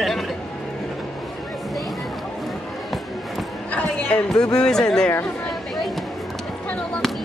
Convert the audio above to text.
And Boo Boo is in there.